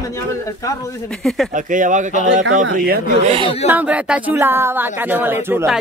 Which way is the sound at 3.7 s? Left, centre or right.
Centre.